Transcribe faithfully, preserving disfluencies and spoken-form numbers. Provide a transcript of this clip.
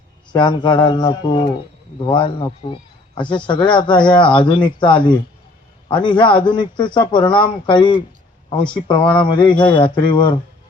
शान काढायला नको, धुवायला नको, असे सगळे आता ह्या आधुनिकता आली आणि ह्या आधुनिकतेचा परिणाम काही अंशी प्रमाणामध्ये ह्या यात्रेवर.